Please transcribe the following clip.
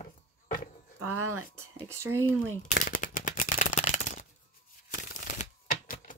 Violent. Extremely.